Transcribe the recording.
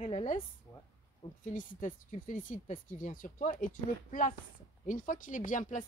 La laisse. Ouais. Donc félicitations, tu le félicites parce qu'il vient sur toi et tu le places. Et une fois qu'il est bien placé,